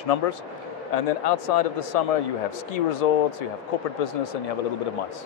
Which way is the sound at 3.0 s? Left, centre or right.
Left.